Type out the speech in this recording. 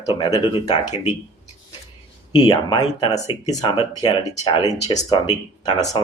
మెదడుని తాకింది. ఈ అమ్మాయి తన శక్తి సామర్థ్యాలని ఛాలెంజ్ చేస్తోంది. తన.